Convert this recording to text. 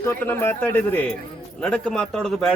ಇಷ್ಟೊತ್ತನ ಮಾತಾಡಿದ್ರಿ, ನಡಕ್ ಮಾತಾಡೋದು ಬೇಡ.